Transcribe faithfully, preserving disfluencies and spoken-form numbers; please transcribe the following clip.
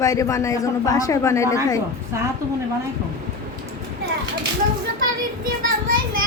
বাইরে বানাই, জন্য বাসায় বানাইলে খাই। চা তো মনে বানাই কম। নৌকা পানি দিয়ে বানাই না।